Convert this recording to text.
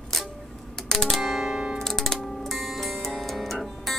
(no speech)